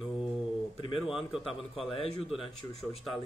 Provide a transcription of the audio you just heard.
No primeiro ano que eu estava no colégio, durante o show de talentos,